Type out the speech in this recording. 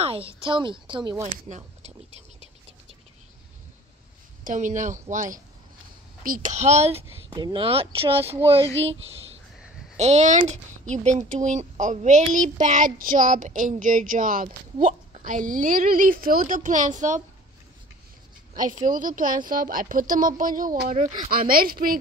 Tell me why now. Tell me, tell me, tell me, tell me, tell me, tell me. Tell me now, why? Because you're not trustworthy and you've been doing a really bad job in your job. What? I literally filled the plants up. I filled the plants up. I put them up under water. I made sprinkles.